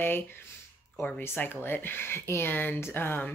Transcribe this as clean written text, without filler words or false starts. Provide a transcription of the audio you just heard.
Or recycle it. And